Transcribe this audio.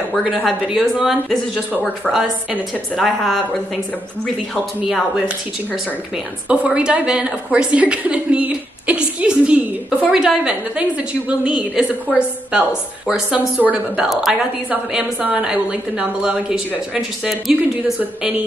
We're gonna have videos on. This is just what worked for us and the tips that I have or the things that have really helped me out with teaching her certain commands. Before we dive in, of course, you're gonna need, excuse me. Before we dive in, the things that you will need is, of course, bells or some sort of a bell. I got these off of Amazon. I will link them down below in case you guys are interested. You can do this with any